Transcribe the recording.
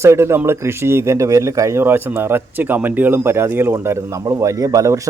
സൈഡിൽ നമ്മൾ കൃഷി ചെയ്തതിന്റെ പേരിൽ കഴിഞ്ഞ പ്രാവശ്യം നിറച്ച് കമൻറ്റുകളും പരാതികളും ഉണ്ടായിരുന്നു. നമ്മൾ വലിയ ഫലവൃക്ഷ.